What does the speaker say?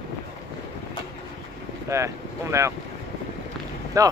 There, come now. No.